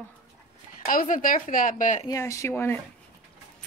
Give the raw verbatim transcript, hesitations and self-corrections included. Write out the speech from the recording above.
I wasn't there for that, but yeah, she won it.